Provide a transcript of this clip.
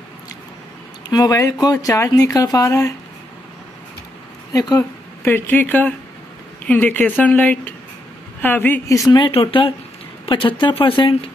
Mobile को charge नहीं कर पा रहा है। देखो बैटरी का इंडिकेशन लाइट, अभी इसमें टोटल 75%